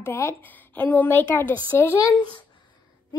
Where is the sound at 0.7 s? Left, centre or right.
Left.